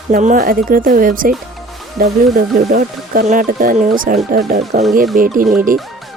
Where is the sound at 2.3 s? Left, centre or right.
Right.